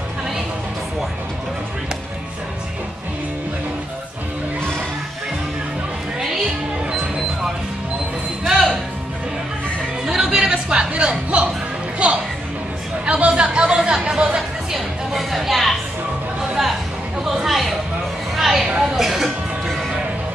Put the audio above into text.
How many? 4. Ready? 5. Go. A little bit of a squat. Little pull, pull. Elbows up, elbows up, elbows up to the ceiling. Elbows up, yes. Elbows up. Elbows higher. Higher, elbows.